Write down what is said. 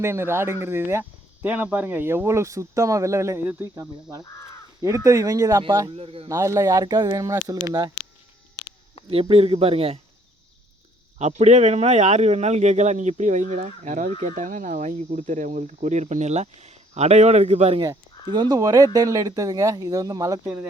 தேன் ராடுங்கிறது இதுதான். தேனை பாருங்கள் எவ்வளோ சுத்தமாக வெள்ளை வெள்ளை. இது தூக்கி காமிங்க பாருங்க. எடுத்தது இவங்க தான்ப்பா, நான் இல்லை. யாருக்காவது வேணும்னா சொல்லுங்கண்டா. எப்படி இருக்குது பாருங்க. அப்படியே வேணும்னா யார் வேணாலும் கேட்கலாம். நீங்கள் எப்படி வைங்கடா, யாராவது கேட்டாங்கன்னா நான் வாங்கி கொடுத்துட்றேன், உங்களுக்கு கொரியர் பண்ணிடலாம். அடையோடு இருக்குது பாருங்க. இது வந்து ஒரே தேனில் எடுத்ததுங்க. இது வந்து மலை தேன்.